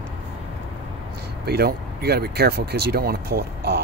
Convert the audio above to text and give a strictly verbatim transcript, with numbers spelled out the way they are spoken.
But you don't, you gotta be careful because you don't want to pull it off.